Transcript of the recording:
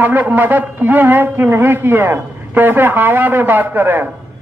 हम लोग मदद किए हैं कि नहीं किए हैं, कैसे हवा में बात कर रहे हैं।